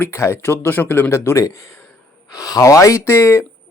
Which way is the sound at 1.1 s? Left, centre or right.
Left.